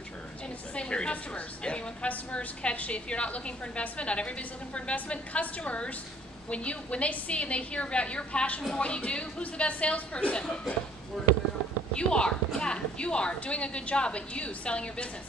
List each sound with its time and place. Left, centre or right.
0.7 s a woman's voice: centre
11.2 s speech: centre
11.9 s a woman's voice: centre